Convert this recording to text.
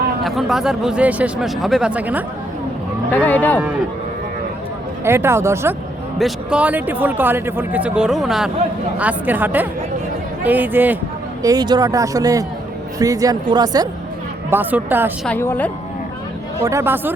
এখন বাজার বুঝে শেষমেশ হবে বেচা কেনা। কাকা এটাও দর্শক বেশ কোয়ালিটিফুল কিছু গরু ওনার আজকের হাটে। এই যে এই জোড়াটা আসলে ফ্রিজিয়ান কুরাসের, বাছুরটা শাহিওয়ালের, ওটার বাছুর।